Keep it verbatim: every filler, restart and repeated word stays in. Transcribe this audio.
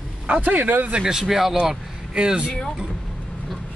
I'll tell you another thing that should be outlawed is You?